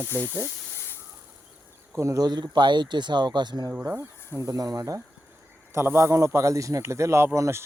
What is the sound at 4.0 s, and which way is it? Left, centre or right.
Speech, right.